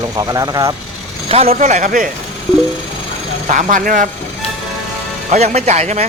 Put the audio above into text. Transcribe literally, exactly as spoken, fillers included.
ลงของกันแล้วนะครับ ค่ารถเท่าไหร่ครับพี่ สามพันใช่ไหมครับ เขายังไม่จ่ายใช่ไหม